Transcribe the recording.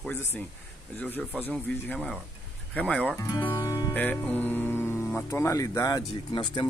Coisa assim. Mas hoje eu vou fazer um vídeo de Ré maior. Ré maior é uma tonalidade que nós temos.